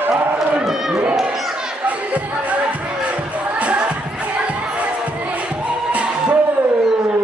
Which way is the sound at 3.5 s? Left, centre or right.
Right.